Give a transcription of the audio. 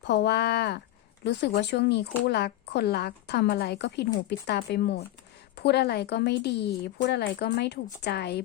เพราะว่ารู้สึกว่าช่วงนี้คู่รักคนรักทำอะไรก็ผิดหูผิดตาไปหมด พูดอะไรก็ไม่ดี พูดอะไรก็ไม่ถูกใจ